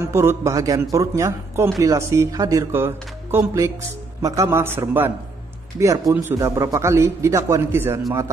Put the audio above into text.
Perut bahagian perutnya kompilasi hadir ke Kompleks Mahkamah Seremban. Biarpun sudah berapa kali didakwa netizen.